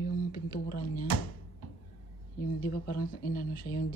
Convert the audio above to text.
Yung pintura niya. Yung, di ba parang inano siya, yung